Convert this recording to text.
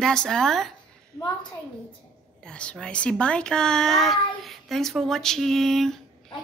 That's a multimeter. That's right. Say bye, guys. Bye. Thanks for watching.